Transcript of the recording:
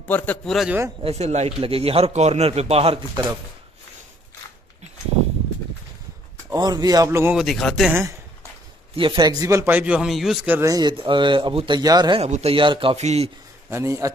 ऊपर तक पूरा जो है ऐसे लाइट लगेगी हर कॉर्नर पे बाहर की तरफ। और भी आप लोगों को दिखाते हैं। ये फ्लेक्सिबल पाइप जो हम यूज़ कर रहे हैं ये अबू तैयार है। अबू तैयार काफ़ी यानी।